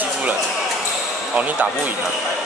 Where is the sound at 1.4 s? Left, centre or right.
Right.